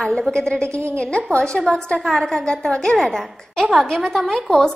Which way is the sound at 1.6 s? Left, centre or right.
Centre.